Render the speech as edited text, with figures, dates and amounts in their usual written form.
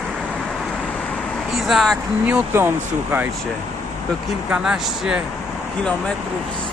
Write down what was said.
Isaac Newton, słuchajcie, to kilkanaście kilometrów.